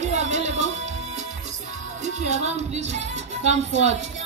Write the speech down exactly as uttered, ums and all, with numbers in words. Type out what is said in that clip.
You available? If you are around, please come forward.